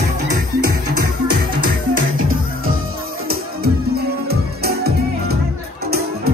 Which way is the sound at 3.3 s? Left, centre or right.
Right.